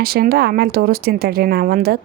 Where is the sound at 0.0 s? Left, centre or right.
Right.